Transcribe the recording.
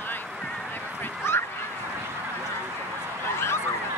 I have a friend.